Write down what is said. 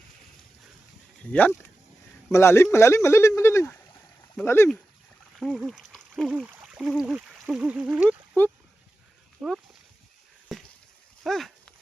Yan. Malalim, malalim, malalim, malalim. Malalim. Whoop, whoop, whoop. Ah.